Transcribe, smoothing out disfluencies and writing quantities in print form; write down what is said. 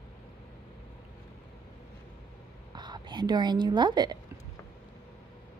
Oh, Pandorian, you love it.